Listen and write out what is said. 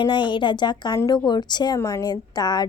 না, এরা যা কাণ্ড করছে মানে তার।